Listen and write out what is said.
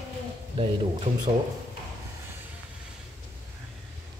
Đầy đủ thông số.